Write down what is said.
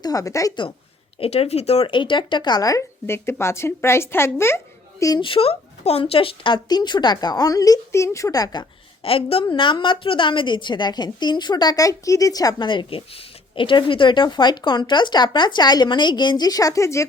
হবে, তাই তো? এটার ভিতর এইটা একটা কালার দেখতে পাচ্ছেন। প্রাইস থাকবে 350 আর 300 টাকা, অনলি 300 টাকা। একদম নামমাত্র দামে দিচ্ছে। দেখেন 300 টাকায় কি দিচ্ছে আপনাদেরকে। এটার ভিতর এটা হোয়াইট কন্ট্রাস্ট। আপনারা চাইলে মানে এই গেঞ্জির সাথে যে